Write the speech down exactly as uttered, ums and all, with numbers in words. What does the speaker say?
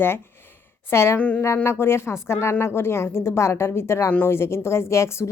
যায়। চার রান্না করি আর পাঁচখান রান্না করি, আর কিন্তু বারোটার ভিতরে রান্না হয়ে যায়। কিন্তু আজকে এক চুলা।